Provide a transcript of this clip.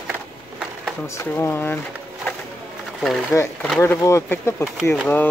Dumpster one. Corvette convertible. I picked up a few of those.